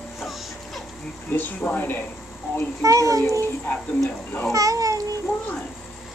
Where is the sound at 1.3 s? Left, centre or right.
Left.